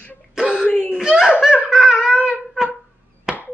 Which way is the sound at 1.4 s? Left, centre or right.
Centre.